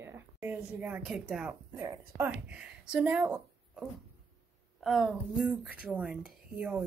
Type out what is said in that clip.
Yeah. He got kicked out. There it is. Alright, so now, oh, Luke joined. He always.